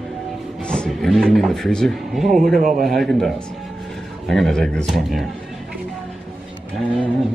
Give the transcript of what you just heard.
Let's see, anything in the freezer? Whoa, look at all the Häagen-Dazs. I'm going to take this one here. And